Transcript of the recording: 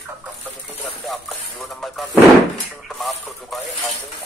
Company की तरफ से आपका जियो नंबर का वेरिफिकेशन समाप्त हो चुका है। एंडिंग।